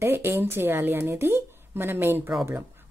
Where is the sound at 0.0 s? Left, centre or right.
Right.